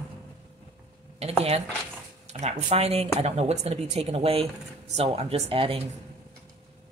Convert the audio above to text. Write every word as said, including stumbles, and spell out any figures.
And again, I'm not refining. I don't know what's gonna be taken away, so I'm just adding.